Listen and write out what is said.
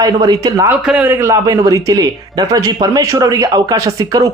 ಎನ್ನುವ ರೀತಿಯಲ್ಲಿ, ನಾಲ್ಕನೇವರೆಗೆ ಲಾಭ ಎನ್ನುವ ರೀತಿಯಲ್ಲಿ ಡಾಕ್ಟರ್ ಜಿ ಪರಮೇಶ್ವರ್ ಅವರಿಗೆ ಅವಕಾಶ ಸಿಕ್ಕರೂ.